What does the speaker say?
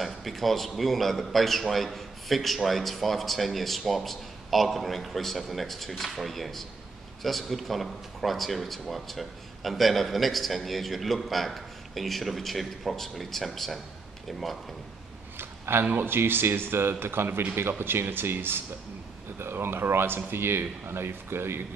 Because we all know that base rate, fixed rates, 5, 10-year swaps are going to increase over the next 2 to 3 years. So that's a good kind of criteria to work to. And then over the next 10 years, you'd look back and you should have achieved approximately 10%, in my opinion. And what do you see as the kind of really big opportunities that are on the horizon for you? I know you've